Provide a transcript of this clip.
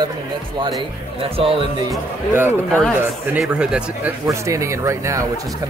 And that's lot 8, and that's all in the part of the neighborhood that we're standing in right now, which is kind